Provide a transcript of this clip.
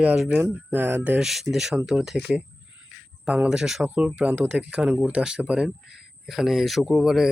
আসবেন দেশ দেশান্তর থেকে, বাংলাদেশের সকল প্রান্ত থেকে এখানে ঘুরতে আসতে পারেন। এখানে শুক্রবারে।